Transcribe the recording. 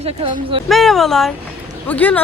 Merhabalar. Bugün